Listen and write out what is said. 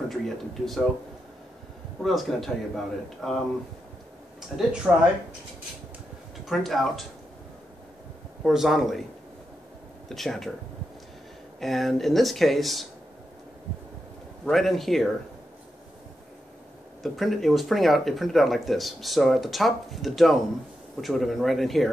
Printer yet to do so. What else can I tell you about it? I did try to print out horizontally the chanter. And in this case, right in here, it printed out like this. So at the top of the dome, which would have been right in here,